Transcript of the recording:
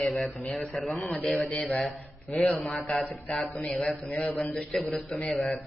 त्वमेव सर्वं मम देव देव। त्वमेव माता च पिता त्वमेव, त्वमेव बन्धुश्च गुरुस्त्वमेव।